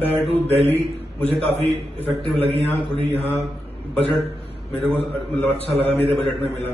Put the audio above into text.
To Delhi मुझे काफ़ी effective लगी। यहाँ थोड़ी यहाँ बजट मेरे को मतलब अच्छा लगा, मेरे बजट में मिला।